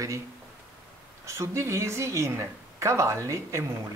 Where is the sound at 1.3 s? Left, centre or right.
Right.